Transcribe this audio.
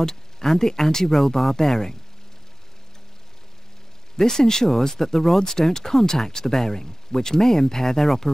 And the anti-rollbar bearing. This ensures that the rods don't contact the bearing, which may impair their operation.